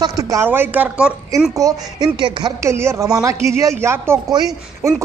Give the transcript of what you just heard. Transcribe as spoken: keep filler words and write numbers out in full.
सख्त कार्रवाई कर कर इनको इनके घर के लिए रवाना कीजिए, या तो कोई उनको।